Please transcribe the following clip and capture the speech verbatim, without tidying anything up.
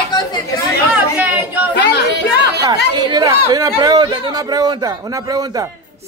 Se limpió. Ah, y mira, una pregunta, una pregunta, una pregunta.